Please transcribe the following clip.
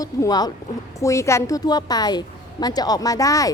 หัวคุยกันทั่ว ๆ ไป มันจะออกมาได้